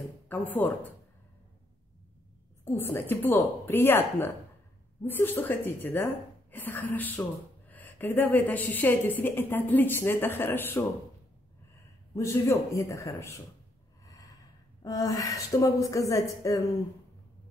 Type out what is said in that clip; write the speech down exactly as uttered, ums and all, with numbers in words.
Комфорт. Вкусно, тепло, приятно. Ну, все, что хотите, да? Это хорошо. Когда вы это ощущаете в себе, это отлично, это хорошо. Мы живем, и это хорошо. Что могу сказать? Эм...